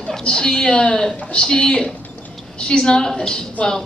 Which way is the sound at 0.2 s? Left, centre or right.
Centre.